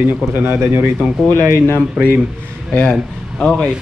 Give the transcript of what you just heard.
Yung kursunada nyo rito kulay ng frame. Ayan. Okay.